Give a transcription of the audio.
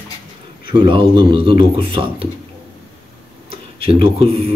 Şöyle aldığımızda 9 santim. Şimdi 9.